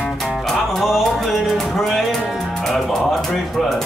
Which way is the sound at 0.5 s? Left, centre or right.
Centre.